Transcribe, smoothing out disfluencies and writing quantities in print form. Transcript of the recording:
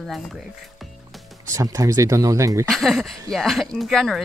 Language. Sometimes they don't know language. Yeah, in general.